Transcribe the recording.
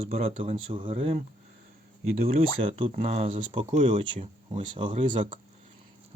Збирати ланцюг ГРМ. І дивлюся, тут на заспокоювачі ось огризок.